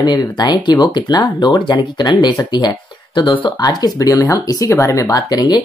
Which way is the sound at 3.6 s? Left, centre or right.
Left.